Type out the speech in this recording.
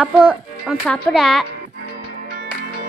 On top of that.